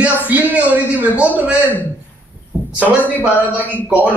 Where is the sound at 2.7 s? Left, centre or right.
Right.